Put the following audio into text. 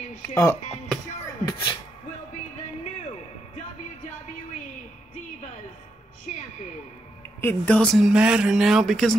And Charlotte will be the new WWE Divas Champion. It doesn't matter now because